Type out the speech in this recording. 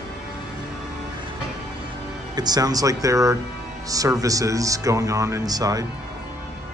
It sounds like there are services going on inside.